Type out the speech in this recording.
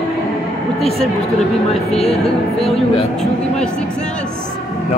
What they said was going to be my failure was truly my success.